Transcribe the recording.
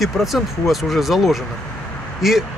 Процентов у вас уже заложено. И